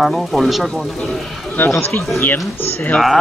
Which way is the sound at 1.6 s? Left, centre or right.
Left.